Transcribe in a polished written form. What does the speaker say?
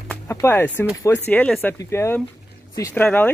Rapaz, se não fosse ele, essa pipa ia se estragar lá.